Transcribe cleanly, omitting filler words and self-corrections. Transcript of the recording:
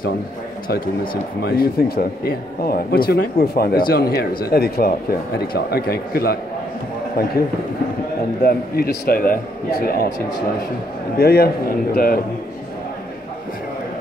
On total misinformation. You think so? Yeah. All right. What's your name? We'll find out. It's on here, is it? Eddie Clark, yeah. Eddie Clark. Okay, good luck. Thank you. And you just stay there. It's an art installation. Yeah. And.